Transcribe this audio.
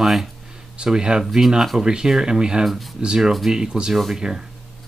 So we have V naught over here and we have 0, V equals 0 over here.